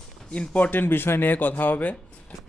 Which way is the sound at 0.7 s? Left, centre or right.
Left.